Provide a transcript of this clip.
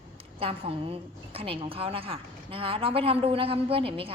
ตามของแขนงของเขานะคะ ลองไปทำดูนะคะเพื่อนๆเห็นไหมคะ